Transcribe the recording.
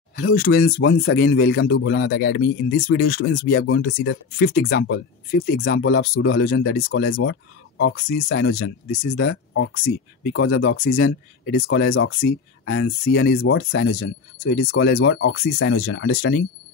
Hello students, once again welcome to Bholanath Academy. In this video students, we are going to see the fifth example of pseudohalogen, that is called as what? Oxycyanogen. This is the oxy. Because of the oxygen, it is called as oxy, and CN is what? Cyanogen. So it is called as what? Oxycyanogen. Understanding?